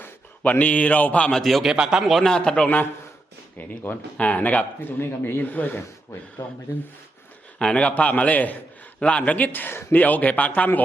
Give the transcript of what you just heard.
วันนี้เราพามาเที่ยวเขปากถ้ำก่อนนะท่านรองนะ แค่นี้ก่อน นะครับ นี่ตรงนี้ก็มียินช่วยกันช่วยจ้องไปถึง นะครับพามาเลยลานระกิดนี่เอาเขปากถ้ำก่อน